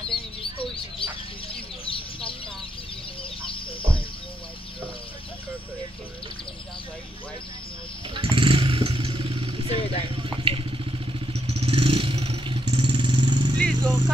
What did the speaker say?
And then in the story, the female superstar female actress like worldwide. They came to Nigerians, why Please don't.